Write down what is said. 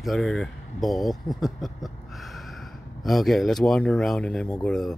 Got her ball. Okay, let's wander around and then we'll go to the